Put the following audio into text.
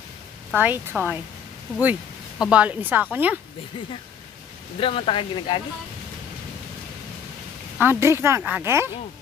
Tay, tay. Uy, mabalik ni sako niya. Dira man ta ka ginag-agi. Ah, diri kita nag-agi? Oo.